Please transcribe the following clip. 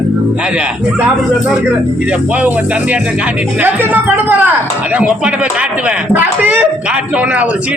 யாரு? நீ டாபர் தான் இருக்கிற. இத போய் உங்க தந்தையாட்ட காட்டிட்டு என்ன பண்ண போற? அதான் உங்க அப்பாட்ட போய் காட்டுவேன். காட்டி. காட்டின உடனே அவர் சீட்.